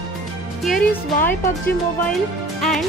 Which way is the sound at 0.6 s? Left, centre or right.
Centre.